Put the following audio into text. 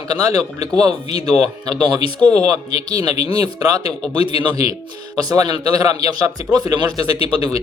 Каналі опублікував відео одного військового, який на війні втратив обидві ноги. Посилання на телеграм є в шапці профілю, можете зайти подивитися.